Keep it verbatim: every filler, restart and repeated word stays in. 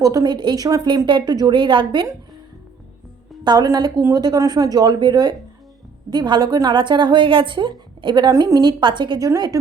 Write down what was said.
প্রথমে এই সময় ফ্লেমটা একটু জোরেই রাখবেন, তাহলে নাহলে কুমড়ো থেকে অনেক সময় জল বেরোয়। দিয়ে ভালো করে নাড়াচাড়া হয়ে গেছে। এবার আমি মিনিট পাঁচেকের জন্য একটু।